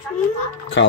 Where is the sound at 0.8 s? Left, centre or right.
Left.